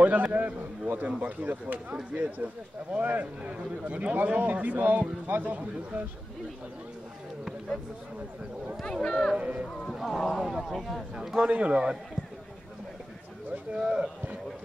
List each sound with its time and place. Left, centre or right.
0.0 s a man's voice: right
4.1 s a man's voice: right
9.0 s speech: centre
9.4 s a man's voice: right
10.0 s speech: centre
10.8 s speech: centre
11.1 s a man's voice: right
13.7 s a man's voice: right